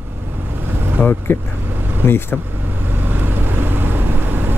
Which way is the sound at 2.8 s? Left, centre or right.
Right.